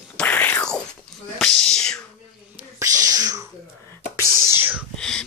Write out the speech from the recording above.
So that's why I never in a million years thought he was gonna.